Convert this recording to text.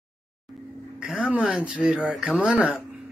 Come on, sweetheart. Come on up.